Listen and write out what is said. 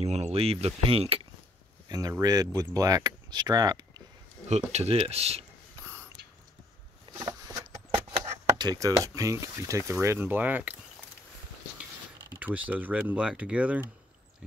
You want to leave the pink and the red with black stripe hooked to this. You take those pink, you take the red and black, you twist those red and black together, and